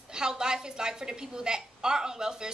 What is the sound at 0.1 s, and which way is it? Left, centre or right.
A woman's voice, centre.